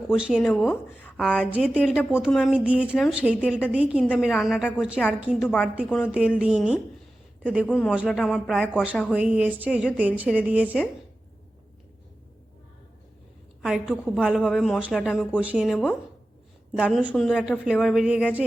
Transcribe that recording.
কষিয়ে নেব। আর যে তেলটা প্রথমে আমি দিয়েছিলাম সেই তেলটা দিয়েই কিন্তু আমি রান্নাটা করছি, আর কিন্তু বাড়তি কোনো তেল দিইনি। তো দেখুন মশলাটা আমার প্রায় কষা হয়েই এসছে, এই যে তেল ছেড়ে দিয়েছে। আর একটু খুব ভালোভাবে মশলাটা আমি কষিয়ে নেব। দারুণ সুন্দর একটা ফ্লেভার বেরিয়ে গেছে।